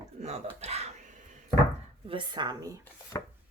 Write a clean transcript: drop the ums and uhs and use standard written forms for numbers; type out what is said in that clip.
No dobra. Wy sami.